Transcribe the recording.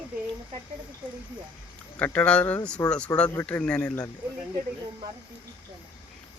ಕಟ್ಟಡ ಗಿಟ್ಟಡ ಇದೆಯಾ? ಕಟ್ಟಡ ಆದ್ರೆ ಸುಡೋದು ಬಿಟ್ಟರೆ ಇನ್ನೇನಿಲ್ಲ ಅಲ್ಲಿ. ಎಲ್ಲಿ ಈ ಕಡೆಗೆ ಒಂದು ಮರದ ಇದಿತ್ತಲ್ಲ.